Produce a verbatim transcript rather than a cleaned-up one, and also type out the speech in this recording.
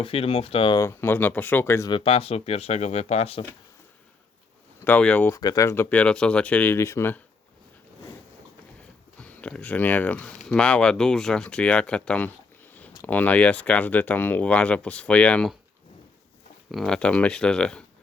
Filmów to można poszukać z wypasu, pierwszego wypasu. Tą jałówkę też dopiero co zacieliliśmy. Także nie wiem, mała, duża, czy jaka tam ona jest, każdy tam uważa po swojemu. No ja tam myślę, że